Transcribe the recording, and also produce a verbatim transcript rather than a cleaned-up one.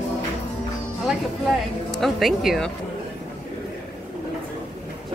I like your flag. Oh, thank you.